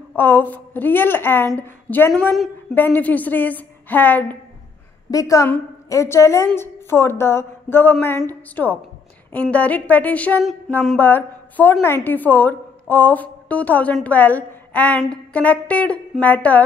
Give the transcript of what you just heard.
Of real and genuine beneficiaries had become a challenge for the government. Stop. In the writ petition number 494 of 2012 and connected matters.